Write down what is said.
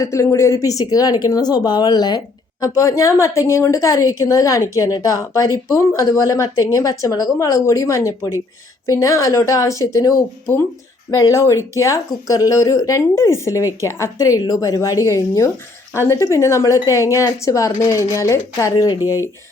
കാര്യത്തിലും കൂടി ഒരു പിശുക്ക് കാണിക്കുന്ന സ്വഭാവമുള്ളേ. അപ്പോൾ ഞാൻ മത്തങ്ങയും കൊണ്ട് കറി വയ്ക്കുന്നത് കാണിക്കുകയാണ് കേട്ടോ. പരിപ്പും അതുപോലെ മത്തങ്ങയും പച്ചമുളകും മുളക് പൊടിയും മഞ്ഞൾപ്പൊടിയും പിന്നെ അതിലോട്ട് ആവശ്യത്തിന് ഉപ്പും വെള്ളം ഒഴിക്കുക. കുക്കറിൽ ഒരു 2 വിസിൽ വെക്കുക, അത്രയേ ഉള്ളൂ, പരിപാടി കഴിഞ്ഞു. എന്നിട്ട് പിന്നെ നമ്മൾ തേങ്ങ അരച്ച് പാർന്ന് കഴിഞ്ഞാൽ കറി റെഡിയായി.